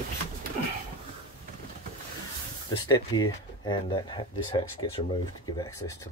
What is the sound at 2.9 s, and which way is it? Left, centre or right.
Speech, centre.